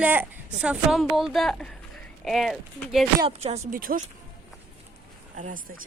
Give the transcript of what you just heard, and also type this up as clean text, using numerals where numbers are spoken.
Safranbolu'da gezi yapacağız bir tur. Aras'ta.